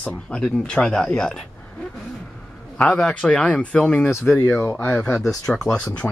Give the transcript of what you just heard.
I didn't try that yet. I am filming this video. I have had this truck less than 20.